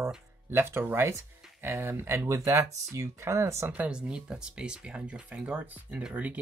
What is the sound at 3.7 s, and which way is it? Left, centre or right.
Speech, centre.